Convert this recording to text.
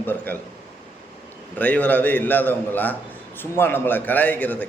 நண்பர்கள் டிரைவராகவே இல்லாதவங்களாம் சும்மா நம்மளை கலாய்க்கிறதுக்கு.